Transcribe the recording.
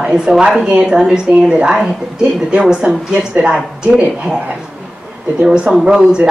And so I began to understand that that there were some gifts that I didn't have, that there were some roads that